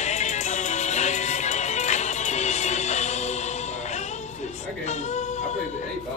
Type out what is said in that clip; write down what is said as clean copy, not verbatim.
1, 2, 3, 4, 5, 6. I played the 8 ball.